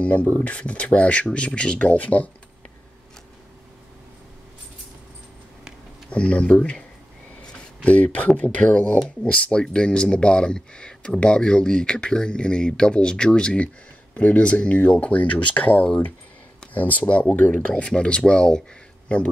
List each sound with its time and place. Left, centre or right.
0.4 s speech: left
6.0 s speech: left